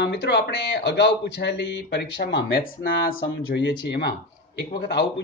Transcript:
મિત્રો, આપણે અગાઉ પૂછાયેલી પરીક્ષામાં મેથ્સના સમ જોઈએ છીએ. એમાં એક વખત આવું.